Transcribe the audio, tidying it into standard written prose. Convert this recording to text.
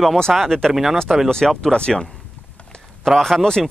Vamos a determinar nuestra velocidad de obturación. Trabajando sin